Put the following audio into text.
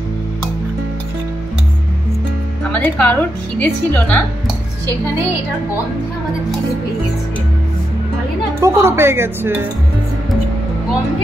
আমাদের কারোর খিদে ছিল না, সেখানে এটার গন্ধে আমাদের খিদে পেয়ে গেছে। বলে না, কুকুরও পেয়ে গেছে। গন্ধে।